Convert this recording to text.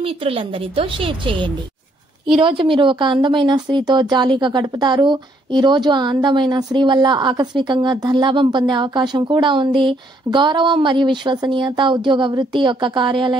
మిత్రులందరితో share చేయండి. ఈ రోజు మీరు ఒక అందమైన స్త్రీతో జాలీగా గడుపుతారు. ఈ రోజు ఆ అందమైన స్త్రీ వల్ల ఆకస్మికంగా ధనలాభం పొందే అవకాశం కూడా ఉంది. గౌరవం మరియు విశ్వసనీయత ఉద్యోగ వృత్తి యొక్క కార్యాలయ.